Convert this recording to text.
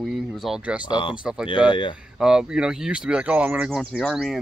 He was all dressed up and stuff like that. You know, he used to be like, oh, I'm going to go into the army.